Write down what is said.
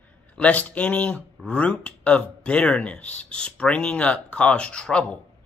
Lest any root of bitterness springing up cause trouble.